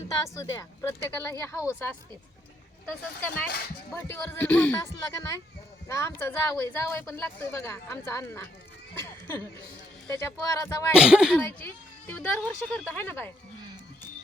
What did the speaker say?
असू द्या, प्रत्येकाला ही हौस असतेच. तसंच का नाही, भटीवर जर भात असला का नाही, आमचा जावई जावई पण लागतोय बघा आमचा अण्णा. त्याच्या पोराचा वाढदिवस करायची ती दरवर्षी करतो आहे ना बाय.